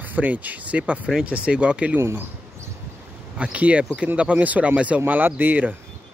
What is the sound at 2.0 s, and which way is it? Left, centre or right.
Speech, right.